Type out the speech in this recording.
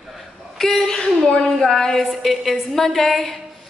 Good morning, guys. It is Monday.